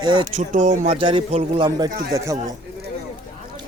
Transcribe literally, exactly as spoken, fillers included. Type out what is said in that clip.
ছোট মাঝারি ফলগুলো আমরা একটু দেখাবো।